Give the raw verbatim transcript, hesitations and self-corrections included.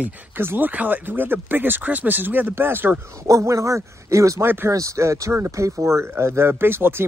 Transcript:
'Cause look how we had the biggest Christmases, we had the best. Or, or when our, it was my parents' uh, turn to pay for uh, the baseball team.